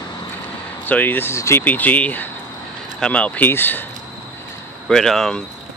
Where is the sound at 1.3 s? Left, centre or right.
Left.